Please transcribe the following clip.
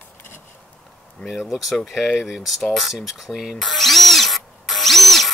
I mean, it looks okay. The install seems clean.